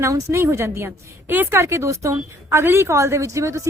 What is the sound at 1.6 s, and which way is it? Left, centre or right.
A woman's voice, right.